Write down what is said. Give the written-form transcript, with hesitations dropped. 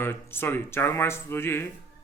Sorry, 4 March रोजी.